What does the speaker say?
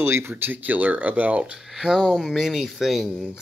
Particular about how many things.